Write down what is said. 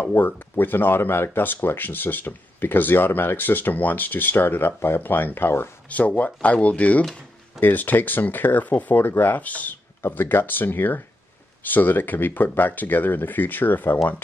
Work with an automatic dust collection system because the automatic system wants to start it up by applying power. So what I will do is take some careful photographs of the guts in here so that it can be put back together in the future if I want.